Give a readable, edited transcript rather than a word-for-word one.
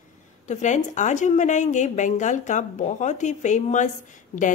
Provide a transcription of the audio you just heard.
तो फ्रेंड्स, आज हम बनाएंगे बंगाल का बहुत ही फेमस।